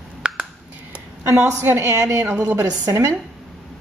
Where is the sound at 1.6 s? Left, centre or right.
Right.